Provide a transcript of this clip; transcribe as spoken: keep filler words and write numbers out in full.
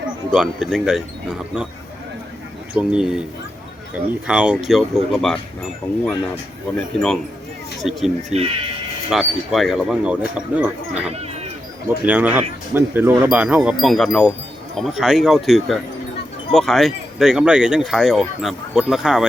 อุดรเป็นยังไงนะครับเนาะ ช่วงนี้ ก็มีข่าวเกี่ยวกับโรคระบาดนะครับของงัวนะครับพ่อแม่พี่น้องสิกินสิ ลาบสิก้อยก็ระวังเอานะครับเนาะนะครับ บ่เป็นหยังนะครับ มันเป็นโรคระบาดเฮาก็ป้องกันเอาเอามาขายเขาถือก็ บ่ขายได้กำไรก็ยังขายเอานะครับกดราคาไว้